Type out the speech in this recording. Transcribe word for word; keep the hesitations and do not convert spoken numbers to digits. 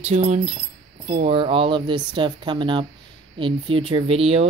Tuned for all of this stuff coming up in future videos.